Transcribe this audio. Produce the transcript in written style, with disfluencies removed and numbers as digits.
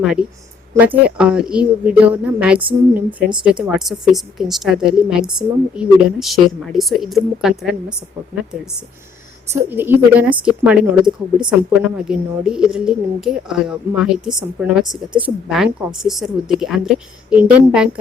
ಮಾಡಿ. ಮತ್ತು ಈ ವಿಡಿಯೋನ ಮ್ಯಾಕ್ಸಿಮಮ್ ನಿಮ್ಮ ಫ್ರೆಂಡ್ಸ್ ಜೊತೆ ವಾಟ್ಸಪ್, ಫೇಸ್ಬುಕ್, ಇನ್ಸ್ಟಾದಲ್ಲಿ ಮ್ಯಾಕ್ಸಿಮಮ್ ಈ ವಿಡಿಯೋನ ಶೇರ್ ಮಾಡಿ. ಸೊ ಇದ್ರ ಮುಖಾಂತರ ನಿಮ್ಮ ಸಪೋರ್ಟ್ನ ತಿಳಿಸಿ. ಸೊ ಇದು ಈ ವಿಡಿಯೋನ ಸ್ಕಿಪ್ ಮಾಡಿ ನೋಡೋದಕ್ಕೆ ಹೋಗ್ಬೇಡಿ, ಸಂಪೂರ್ಣವಾಗಿ ನೋಡಿ. ಇದರಲ್ಲಿ ನಿಮಗೆ ಮಾಹಿತಿ ಸಂಪೂರ್ಣವಾಗಿ ಸಿಗುತ್ತೆ. So bank officer ಹುದ್ದೆಗೆ, ಅಂದರೆ ಇಂಡಿಯನ್ ಬ್ಯಾಂಕ್.